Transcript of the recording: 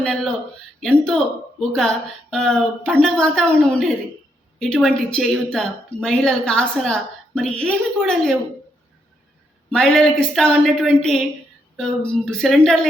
నెలలో ఎంతో ఒక పండగ వాతావరణం ఉండేది. ఎటువంటి చేయూత, మహిళలకు ఆసరా మరి ఏమి కూడా లేవు. మహిళలకు ఇస్తామన్నటువంటి సిలిండర్లు.